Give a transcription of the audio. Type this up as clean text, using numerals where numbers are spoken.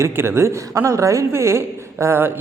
இருக்கிறது. ஆனால் ரயில்வே.